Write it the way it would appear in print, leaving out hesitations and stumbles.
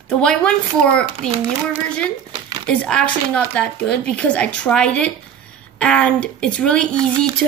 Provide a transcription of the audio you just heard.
The white one for the newer version is actually not that good because I tried it and it's really easy to